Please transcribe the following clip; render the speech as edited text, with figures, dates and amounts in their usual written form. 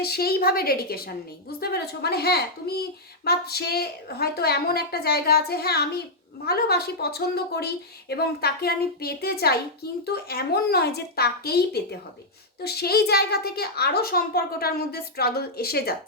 সেইভাবে ডেডিকেশন নেই, বুঝতে পেরেছো? মানে হ্যাঁ, তুমি বা সে হয়তো এমন একটা জায়গা আছে, হ্যাঁ আমি ভালোবাসি, পছন্দ করি এবং তাকে আমি পেতে চাই, কিন্তু এমন নয় যে তাকেই পেতে হবে। তো সেই জায়গা থেকে আরও সম্পর্কটার মধ্যে স্ট্রাগল এসে যাচ্ছে।